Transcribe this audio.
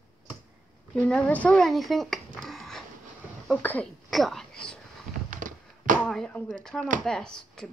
You never saw anything. Okay, guys. I am going to try my best to